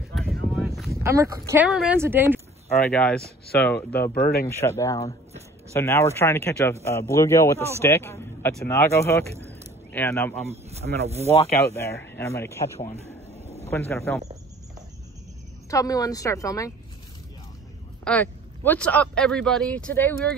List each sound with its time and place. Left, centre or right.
0.1 s a sound: centre
0.7 s speech: centre
2.9 s speech: centre
4.1 s speech: left
4.5 s speech: centre
10.5 s speech: right
12.2 s speech: centre
15.7 s speech: centre
18.0 s speech: centre